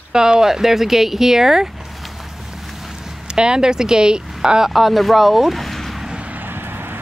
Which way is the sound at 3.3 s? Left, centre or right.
Centre.